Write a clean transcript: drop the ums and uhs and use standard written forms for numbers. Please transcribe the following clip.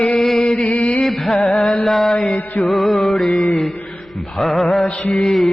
ভেলায় চড়ে ভাসি।